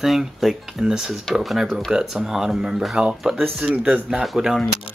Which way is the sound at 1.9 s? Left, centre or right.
Centre.